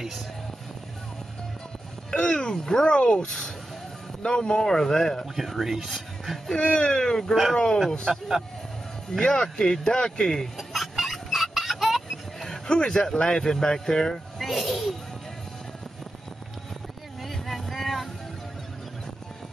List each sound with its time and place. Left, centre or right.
2.1 s speech: left
2.5 s speech: centre
4.6 s speech: centre
5.2 s speech: centre
6.6 s speech: left
7.0 s speech: left
8.1 s speech: centre
9.2 s speech: left
10.7 s vehicle: centre
12.6 s speech: left
14.4 s a child's voice: centre
17.2 s vehicle: centre